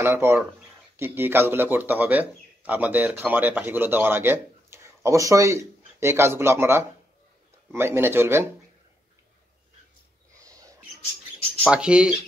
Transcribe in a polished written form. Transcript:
আনার পর কি কি কাজগুলো করতে হবে আপনাদের খামারে পাখিগুলো দেওয়ার আগে, অবশ্যই এই কাজগুলো আপনারা মেনে চলবেন। পাখি।